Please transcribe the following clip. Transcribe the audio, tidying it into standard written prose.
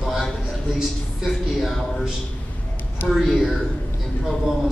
Provide at least 50 hours per year in pro bono.